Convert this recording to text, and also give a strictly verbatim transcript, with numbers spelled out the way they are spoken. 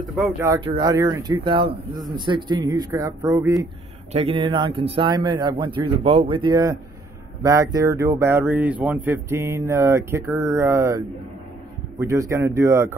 The boat doctor out here in two thousand sixteen Hewescraft Pro V, taking it in on consignment. I went through the boat with you back there, dual batteries, one fifteen uh, kicker. Uh, we're just gonna do a